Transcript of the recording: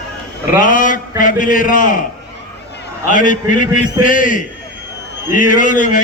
రా కదిలిరా అని పిలిపిస్తే ఈరోజు.